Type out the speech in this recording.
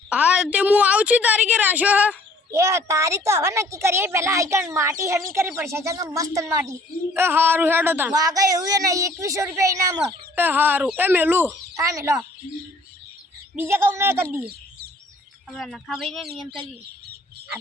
હા, તે હું આવું છું તારીખે રાખ્યો હે. એ તારીખ તો હવે નક્કી કરીએ, પહેલા આઈકન માટી હમી કરવી પડશે, ચમ કે મસ્ત માટી. એ હારું, હેડો તાણ. વાગે એવું એ નહીં, 2100 રૂપિયા ઇનામ હે. એ હારું, એ મેલું. હા, મેલો, બીજા કહું ના કરી દઈએ. હવે નખાભાઈને નિયમ કરીએ.